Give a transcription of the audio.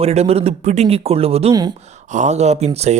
அவரிடமிருந்து பிடுங்கிக் கொள்ளுவதும் ஆகாபின் செயல்.